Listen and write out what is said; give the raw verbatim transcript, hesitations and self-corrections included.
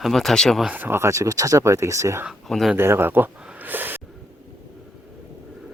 한번 다시 한번 와가지고 찾아봐야 되겠어요. 오늘은 내려가고.